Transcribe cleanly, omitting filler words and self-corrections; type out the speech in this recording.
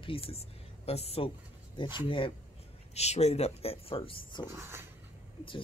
Pieces of soap that you have shredded up at first. So just.